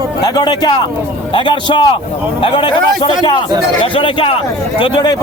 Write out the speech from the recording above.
11 টাকা, 1100, 11 টাকা, 1200 টাকা, 1300 টাকা, 14 টাকা।